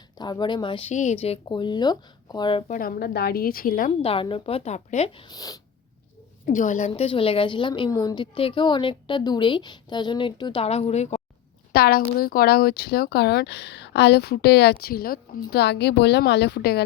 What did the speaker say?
তারপরে মাসি এই যে করলো, করার পর আমরা দাঁড়িয়েছিলাম, দাঁড়ানোর পর তারপরে জল আনতে চলে গেছিলাম। এই মন্দির থেকেও অনেকটা দূরেই, তার জন্য একটু তাড়াহুড়োই করা হচ্ছিলো, কারণ আলো ফুটে যাচ্ছিলো। তো আগে বললাম আলো ফুটে গেল।